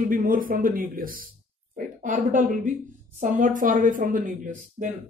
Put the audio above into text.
Will be more from the nucleus, right? Orbital will be somewhat far away from the nucleus. Then